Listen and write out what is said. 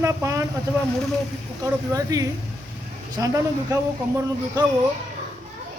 પાન અથવા મૂળનો ઉકાળો પીવાથી સાંધાનો દુખાવો, કમરનો દુખાવો.